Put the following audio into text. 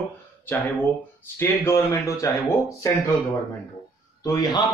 चाहे वो state government हो, चाहे वो सेंट्रल गवर्नमेंट हो। तो यहां।